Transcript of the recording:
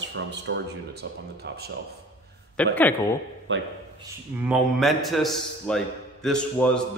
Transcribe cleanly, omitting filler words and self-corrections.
From storage units up on the top shelf. That'd be kind of cool. Like momentous, like this was